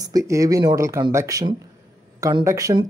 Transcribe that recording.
The AV nodal conduction, conduction.